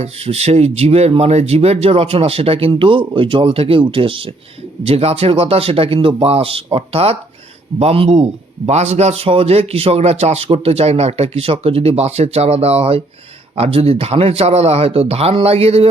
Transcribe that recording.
সেই জীবের মানে জীবের যে রচনা সেটা কিন্তু ওই জল থেকে উঠে এসছে। যে গাছের কথা সেটা কিন্তু বাঁশ, অর্থাৎ বাম্বু। বাঁশ গাছ সহজে কৃষকরা চাষ করতে চায় না। একটা কৃষককে যদি বাঁশের চারা দেওয়া হয় আর যদি ধানের চারা দেওয়া হয় তো ধান লাগিয়ে দেবে।